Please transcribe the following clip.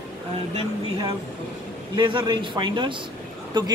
Then we have laser range finders to give.